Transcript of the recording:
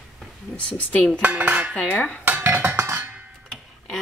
There's some steam coming out there.